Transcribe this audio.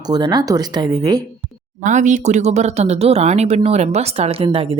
ಹಾಕುವುದನ್ನು ತೋರಿಸ್ತಾ ಇದ್ದೀವಿ. ನಾವು ಈ ಕುರಿಗೊಬ್ಬರ ತಂದದ್ದು ರಾಣಿಬೆನ್ನೂರೆಂಬ ಸ್ಥಳದಿಂದಾಗಿದೆ.